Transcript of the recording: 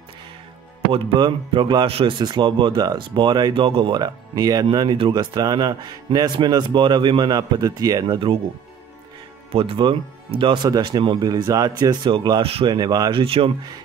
Pod B, proglašuje se sloboda zbora i dogovora. Ni jedna ni druga strana ne sme na zborovima napadati jedna drugu. Pod V, dosadašnja mobilizacija se oglašuje nevažećom.